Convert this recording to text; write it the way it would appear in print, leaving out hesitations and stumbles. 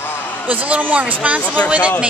Was a little more responsible with it.